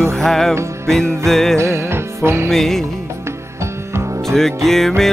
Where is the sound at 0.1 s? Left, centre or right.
Centre.